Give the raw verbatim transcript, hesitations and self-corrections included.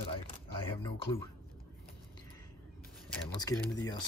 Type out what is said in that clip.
I, I have no clue. And let's get into the uh,